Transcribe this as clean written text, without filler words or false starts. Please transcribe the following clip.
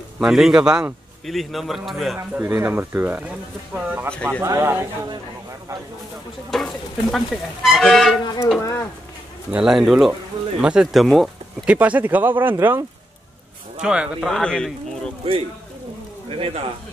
Mandi nggak, Bang? Pilih nomor 2. Pilih nomor 2. Nyalain dulu. Mas demu kipasnya tiga apa Ndrong? Coy, keterangan ini. Murup. Rene ta.